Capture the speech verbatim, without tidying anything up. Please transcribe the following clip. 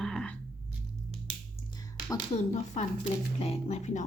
นะคะ เมื่อคืนก็ฝันแปลกๆนะพี่น้อง